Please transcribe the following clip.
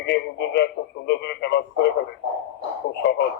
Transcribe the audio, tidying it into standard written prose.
হুজুররা খুব সুন্দর করে তেলাওয়াত করে ফেলে, খুব সহজ।